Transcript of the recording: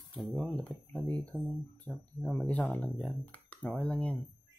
Sabi ko, lapit pala dito, no? Sarap dito, mag-isa ka lang dyan. Okay lang yan.